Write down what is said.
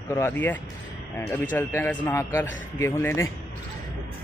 करवा दिया है। एंड अभी चलते हैं गाइस नहाकर गेहूँ लेने।